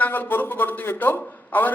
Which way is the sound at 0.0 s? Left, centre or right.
Left.